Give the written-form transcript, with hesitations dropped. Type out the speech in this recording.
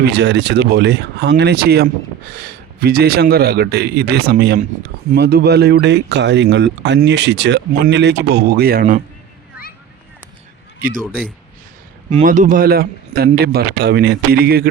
വിചാരിച്ചതുപോലെ അങ്ങനെ ചെയ്യാം. വിജയശങ്കർ ആകട്ടെ ഇതേ സമയം മധുബാലയുടെ കാര്യങ്ങൾ അന്വേഷിച്ച് മുന്നിലേക്ക് പോവുകയാണ്. ഇതോടെ മധുബാല തന്റെ ഭർത്താവിനെ തിരികെ.